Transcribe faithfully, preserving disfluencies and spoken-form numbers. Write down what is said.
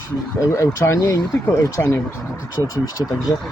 Ełczanie i nie tylko Ełczanie, bo to dotyczy oczywiście także